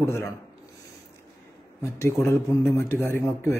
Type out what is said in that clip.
കൂടുതലാണ്. മറ്റ് കുടൽപുണ്ണ് മറ്റു കാര്യങ്ങളൊക്കെ വരും.